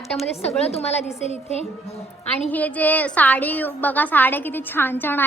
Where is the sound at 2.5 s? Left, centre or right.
Centre.